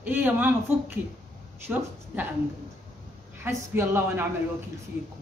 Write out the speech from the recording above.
إيه يا ماما فكي. شفت ده امجد، حسبي الله ونعم الوكيل فيكم.